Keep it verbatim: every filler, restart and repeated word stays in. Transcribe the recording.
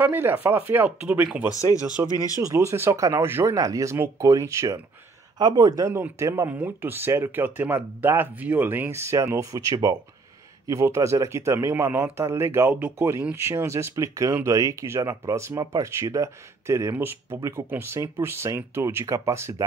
Família, fala fiel, tudo bem com vocês? Eu sou Vinícius Lúcio, esse é o canal Jornalismo Corintiano, abordando um tema muito sério que é o tema da violência no futebol. E vou trazer aqui também uma nota legal do Corinthians explicando aí que já na próxima partida teremos público com cem por cento de capacidade.